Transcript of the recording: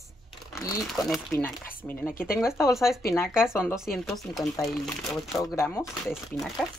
Y con espinacas. Miren, aquí tengo esta bolsa de espinacas, son 258 gramos de espinacas.